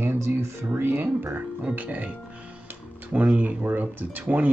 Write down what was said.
Hands you 3 amber. Okay. 20, we're up to 20.